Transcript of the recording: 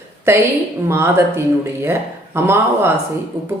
தை மாதத்தினுடைய அமாவாசை உப்பு.